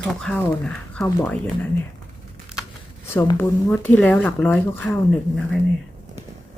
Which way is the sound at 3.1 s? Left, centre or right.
Centre.